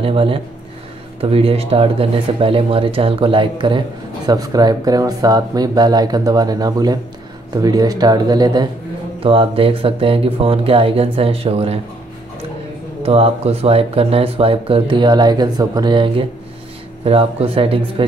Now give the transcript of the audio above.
वाले हैं। तो वीडियो स्टार्ट करने से पहले हमारे चैनल को लाइक करें, सब्सक्राइब करें और साथ में बेल आइकन दबाना ना भूलें। तो वीडियो स्टार्ट कर लेते हैं। तो आप देख सकते हैं कि फ़ोन के आइकन्स हैं, शो हो रहे हैं। तो आपको स्वाइप करना है, स्वाइप करते ही all icons open हो जाएंगे। फिर आपको सेटिंग्स पे।